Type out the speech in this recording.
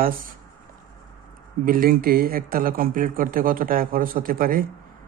বিল্ডিংটি একতলা কমপ্লিট করতে কত টাকা খরচ হতে পারে?